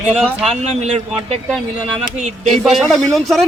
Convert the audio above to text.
মিলন sir না, মিলন contractor, মিলন আমাকে ঈদ এই বাসাটা মিলন স্যারের।